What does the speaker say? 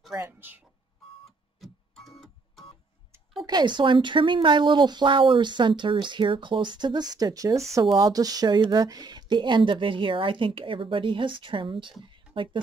Fringe. Okay, so I'm trimming my little flower centers here close to the stitches. So I'll just show you the end of it here. I think everybody has trimmed like the